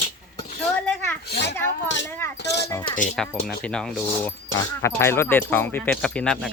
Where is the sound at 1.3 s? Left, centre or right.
Left.